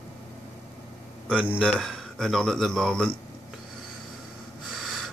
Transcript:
and on at the moment.